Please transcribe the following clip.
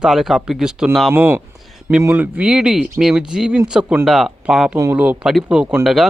హస్తాలకు అప్పగిస్తున్నాము. మిమ్మల్ని వీడి మేము జీవించకుండా పాపములో పడిపోకుండా.